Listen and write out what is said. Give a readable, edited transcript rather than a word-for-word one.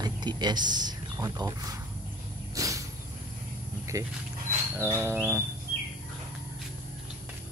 ITS on off. Okay.